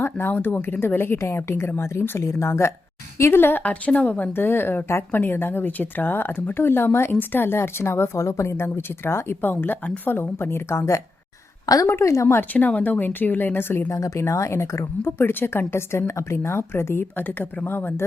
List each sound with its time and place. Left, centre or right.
0.0 s speech: left
11.6 s a woman's voice: left
11.9 s speech: left
12.4 s speech: left
13.9 s speech: left